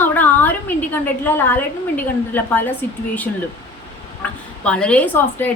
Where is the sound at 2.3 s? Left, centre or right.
Centre.